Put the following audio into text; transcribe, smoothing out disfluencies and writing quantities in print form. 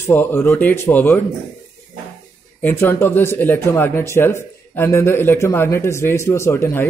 Rotates forward in front of this electromagnet shelf, and then the electromagnet is raised to a certain height.